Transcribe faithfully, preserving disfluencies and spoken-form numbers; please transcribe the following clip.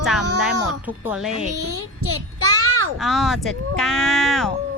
จำได้หมดทุกตัวเลข อันนี้เจ็ดเก้า อ๋อเจ็ดเก้า